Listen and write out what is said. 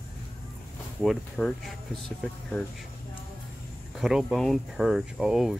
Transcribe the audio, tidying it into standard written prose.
Wood perch, Pacific perch, cuttlebone perch. Oh,